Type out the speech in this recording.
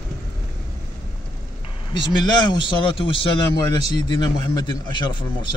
بسم الله والصلاة والسلام على سيدنا محمد أشرف المرسلين.